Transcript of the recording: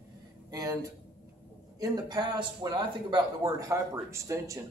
And in the past, when I think about the word hyperextension,